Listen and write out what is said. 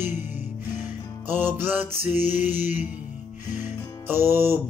Oblaci.